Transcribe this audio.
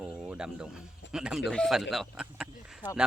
โอ้ดำดง ดำดงฟันเรา